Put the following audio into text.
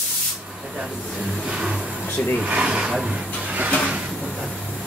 Actually.